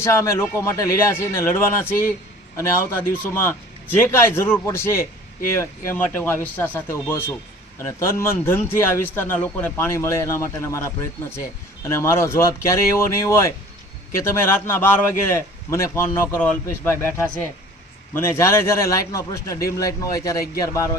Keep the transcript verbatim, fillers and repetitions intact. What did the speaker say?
અમે લોકો માટે લડ્યા છીએ અને લડવાના છીએ અને આવતા દિવસોમાં જે કાંઈ જરૂર પડશે એ એ માટે હું આ વિસ્તાર સાથે ઊભો છું અને તન મન ધનથી આ વિસ્તારના લોકોને પાણી મળે એના માટેના મારા પ્રયત્ન છે. અને મારો જવાબ ક્યારેય એવો નહીં હોય કે તમે રાતના બાર વાગે મને ફોન ન કરો, અલ્પેશભાઈ બેઠા છે. મને જ્યારે જ્યારે લાઇટનો પ્રશ્ન, ડીમ લાઇટનો હોય ત્યારે અગિયાર બાર.